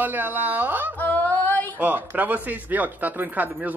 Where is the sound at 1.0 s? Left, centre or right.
Left.